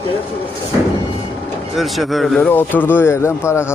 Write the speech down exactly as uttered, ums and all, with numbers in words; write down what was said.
Tır şoförleri oturduğu yerden para.